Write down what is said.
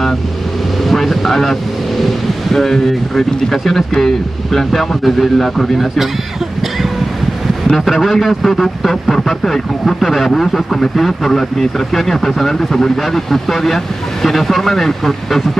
Pues a las reivindicaciones que planteamos desde la coordinación. Nuestra huelga es producto por parte del conjunto de abusos cometidos por la administración y el personal de seguridad y custodia, quienes forman el sistema.